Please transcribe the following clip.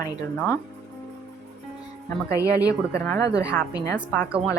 பண்ணிகிட்டு இருந்தோம். நம்ம கையாலேயே கொடுக்குறனால அது ஒரு ஹாப்பினஸ், பார்க்கவும்.